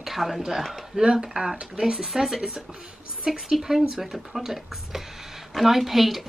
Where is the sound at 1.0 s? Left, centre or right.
Centre.